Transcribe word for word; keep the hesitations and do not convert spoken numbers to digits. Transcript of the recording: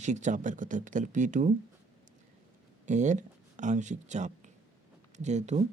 আংশিক চাপ বের করতে হবে। তাহলে পি টু এর আংশিক চাপ, যেহেতু।